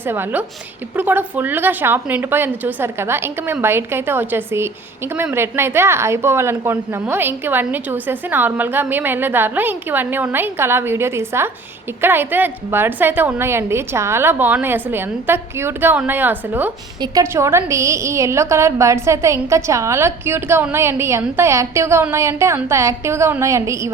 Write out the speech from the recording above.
వాళ్ళు. ఇప్పుడు కూడా ఫుల్గా షాప్ నిండిపోయింది చూసారు కదా. ఇంకా మేము బయటకు అయితే వచ్చేసి ఇంకా మేము రిటర్న్ అయితే అయిపోవాలనుకుంటున్నాము. ఇంక ఇవన్నీ చూసేసి నార్మల్గా మేము వెళ్ళే దారిలో ఇంక ఇవన్నీ ఉన్నాయి. ఇంకా అలా వీడియో తీసా. ఇక్కడ అయితే బర్డ్స్ అయితే ఉన్నాయండి, చాలా బాగున్నాయి అసలు, ఎంత క్యూట్గా ఉన్నాయో అసలు. ఇక్కడ చూడండి, ఈ yellow colour birds అయితే ఇంకా చాలా క్యూట్గా ఉన్నాయండి. ఎంత యాక్టివ్గా ఉన్నాయంటే అంత యాక్టివ్గా ఉన్నాయండి.